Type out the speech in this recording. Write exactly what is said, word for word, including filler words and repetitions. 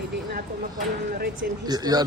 Hindi na ito magkuhan ng rich in history. Yeah.